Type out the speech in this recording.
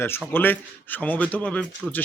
সকলে সমবেতভাবে প্রচেষ্টা।